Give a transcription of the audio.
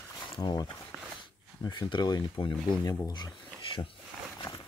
Вот. Ну, Финтрелла я не помню, был, не был уже еще.